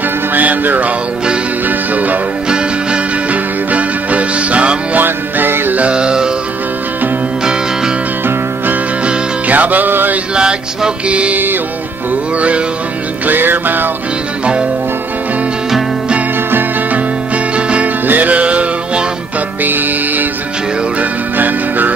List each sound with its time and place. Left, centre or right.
0.3 s music: right
2.4 s music: right
3.3 s music: right
4.9 s music: right
5.8 s music: right
9.5 s music: right
10.3 s music: right
11.1 s music: right
12.4 s music: right
13.3 s music: right
14.4 s music: right
17.6 s music: right
18.0 s music: right
19.6 s music: right